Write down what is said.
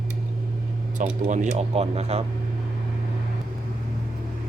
สองตัวนี้ออกก่อนนะครับ